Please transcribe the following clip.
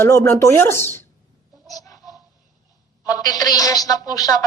Loob ng 2 years? Magti 3 years na po siya.